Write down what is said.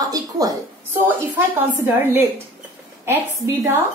Equal. So if I consider, let x be the